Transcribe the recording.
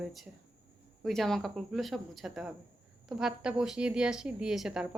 রয়েছে, ওই জামা কাপড়গুলো সব গুছাতে হবে। তো ভাতটা বসিয়ে দিয়ে আসি, দিয়ে এসে তারপর।